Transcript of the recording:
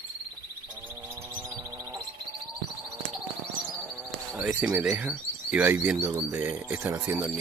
A ver si me deja y vais viendo dónde están haciendo el nido.